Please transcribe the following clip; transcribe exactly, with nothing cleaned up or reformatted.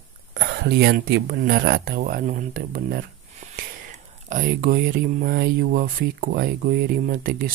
lian ti bener atawa anu henteu bener. Ay ghairi ma yuwafiqu ay ghairi ma tegas.